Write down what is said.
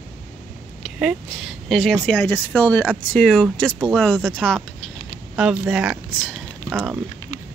Okay, as you can see, I just filled it up to just below the top of that.